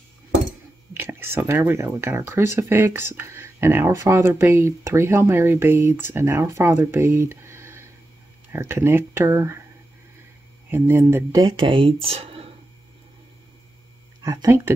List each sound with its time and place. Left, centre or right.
0.9 s speech: centre
10.7 s speech: centre
14.2 s speech: centre